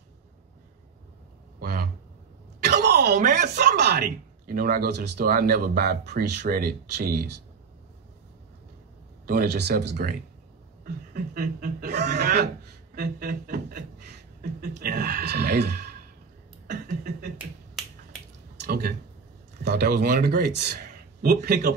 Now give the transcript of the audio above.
Wow. Come on, man, somebody. You know, when I go to the store, I never buy pre-shredded cheese. Doing it yourself is great. Yeah. It's amazing. Okay. I thought that was one of the greats. What pickup